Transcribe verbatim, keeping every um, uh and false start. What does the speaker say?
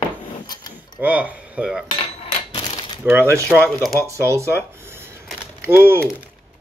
Oh, look at that. All right, let's try it with the hot salsa. Ooh.